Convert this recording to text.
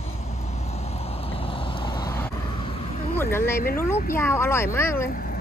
องุ่นอะไรไม่รู้ลูกยาวอร่อยมากเลย